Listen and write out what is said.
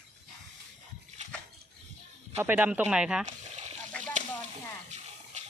เอาไปดำตรงไหนคะ เอาไปบ้านบอลค่ะ